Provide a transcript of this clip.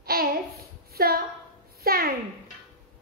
S, S, sand.